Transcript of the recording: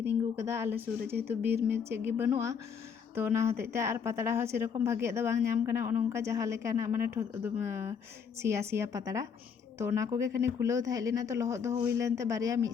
ᱠᱤᱨᱤᱧ ᱟᱹᱜᱩ ᱠᱟᱫᱟ᱾ ᱟᱞᱮ ᱥᱩᱨ ᱨᱮ ᱡᱮᱦᱮᱛᱩ ᱵᱤᱨ ᱢᱤᱨ ᱪᱮᱫ ᱜᱮ ᱵᱟᱹᱱᱩᱜᱼᱟ, ᱛᱚ ᱚᱱᱟ ᱦᱚᱛᱮᱡ ᱛᱮ᱾ ᱟᱨ ᱯᱟᱛᱲᱟ ᱦᱚᱸ ᱥᱮᱨᱚᱠᱚᱢ ᱵᱷᱟᱜᱮᱭᱟᱜ ᱫᱚ ᱵᱟᱝ ᱧᱟᱢ ᱠᱟᱱᱟ, ᱚᱱᱮ ᱚᱱᱠᱟ ᱡᱟᱦᱟᱸ ᱞᱮᱠᱟᱱᱟᱜ ᱢᱟᱱᱮ ᱥᱮᱭᱟ ᱥᱮᱭᱟ ᱯᱟᱛᱲᱟ᱾ ᱛᱚ ᱚᱱᱟ ᱠᱚᱜᱮ ᱠᱷᱟᱹᱱᱤ ᱠᱷᱩᱞᱟᱹᱣ ᱛᱟᱦᱮᱸ ᱞᱮᱱᱟ, ᱛᱚ ᱞᱚᱦᱚᱫ ᱫᱚᱦᱚ ᱦᱩᱭ ᱞᱮᱱᱛᱮ ᱵᱟᱨᱭᱟ ᱢᱤᱫ᱾